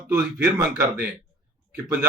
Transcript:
توں اسیں فیر منگ کردے ہاں کہ پنجاب